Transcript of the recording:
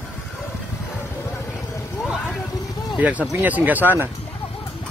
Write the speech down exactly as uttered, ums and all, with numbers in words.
Pihak sampingnya singgasana.